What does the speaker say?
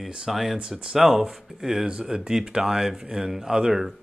The science itself is a deep dive in other